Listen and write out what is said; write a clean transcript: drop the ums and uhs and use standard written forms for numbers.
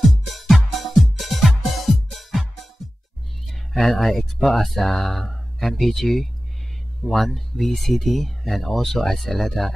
And I export as a MPG 1 VCD, and also I select the